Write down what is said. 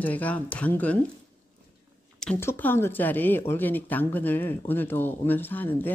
저희가 당근 한 2파운드짜리 organic 당근을 오늘도 오면서 사는데.